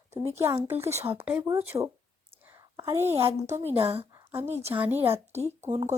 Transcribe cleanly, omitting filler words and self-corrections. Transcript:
তুমি কি আঙ্কেলকে সবটাই বলেছো? আরে একদমই না, আমি জানি রাত্রি কোন।